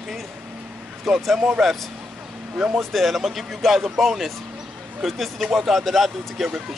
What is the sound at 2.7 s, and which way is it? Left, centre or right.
Speech, centre.